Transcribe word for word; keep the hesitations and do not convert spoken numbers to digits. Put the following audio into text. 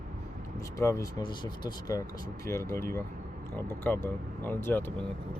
Żeby sprawdzić, może się wtyczka jakaś upierdoliła. Albo kabel, ale gdzie ja to będę, kurwa.